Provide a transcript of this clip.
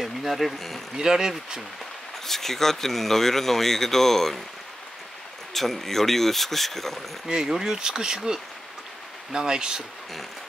見られる、見られるっちゅうの。好き勝手に伸びるのもいいけど、ちゃんとより美しくだからね。いや、より美しく長生きする。うん。